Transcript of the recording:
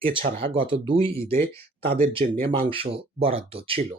এছাড়া গত দুই ঈদে তাদের জন্য মাংস বরাদ্দ ছিল।